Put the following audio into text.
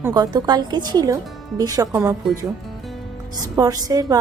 গতকালকে ছিল বিশ্বকর্মা পুজো। স্পর্শের।